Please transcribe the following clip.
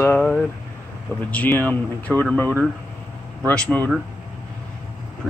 Side of a GM encoder motor, brush motor.